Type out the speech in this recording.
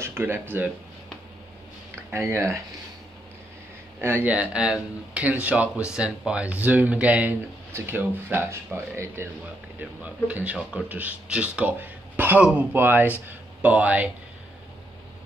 A good episode. And yeah, King Shark was sent by Zoom again to kill Flash, but it didn't work. It didn't work. King Shark just got pulverized by.